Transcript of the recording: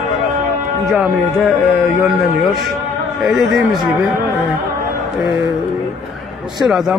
Camiye de yönleniyor. Dediğimiz gibi sıradan.